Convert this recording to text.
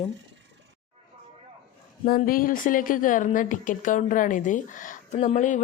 നന്ദി ഹിൽസിലേക്ക് കയറുന്ന ടിക്കറ്റ് കൗണ്ടറാണിത്. അപ്പം നമ്മൾ.